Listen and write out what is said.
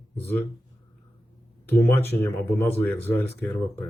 з тлумаченням або назвою як Звягельське РВП.